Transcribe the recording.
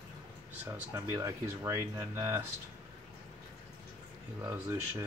So it's going to be like he's raiding a nest. He loves this shit.